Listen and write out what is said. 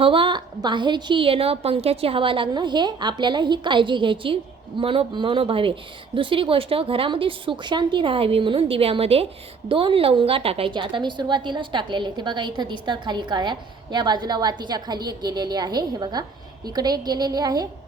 हवा बाहेरची येणं, पंख्याची हवा लागणं, हे आपल्याला ही काळजी घ्यायची मनोभावे. दुसरी गोष्ट, घरामध्ये सुखशांती राहावी म्हणून दिव्यामध्ये 2 लवंगा टाकायच्या. आता मी सुरुवातीलाच टाकलेले, ते बघा इथं दिसतात खाली काळ्या, या बाजूला वातीच्या खाली एक गेलेली आहे, हे बघा इकडे एक गेलेली आहे.